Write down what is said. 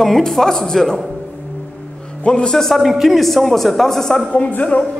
É muito fácil dizer não. Quando você sabe em que missão você está, você sabe como dizer não.